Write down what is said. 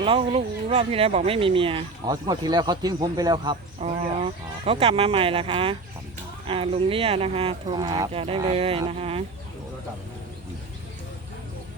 แล้วลูกรอบที่แล้วบอกไม่มีเมีย อ๋องวดที่แล้วเขาทิ้งผมไปแล้วครับ อ๋อเขากลับมาใหม่ละคะ ครับ ลุงเลี่ยนะคะ โทรมาแกได้เลยนะคะ